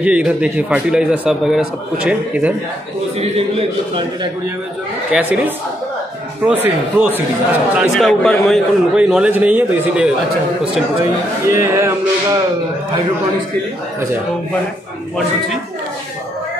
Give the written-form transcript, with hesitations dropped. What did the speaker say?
देखिए इधर देखिए फर्टिलाइजर सब वगैरह सब कुछ है इधर। Pro series. क्या series? Pro series. Pro series, अच्छा। इसका ऊपर मैं कोई नॉलेज नहीं है तो इसीलिए अच्छा क्वेश्चन पूछा। ये है हम लोग का हाइड्रोपोनिक्स के लिए। अच्छा। ऊपर है 1 2 3।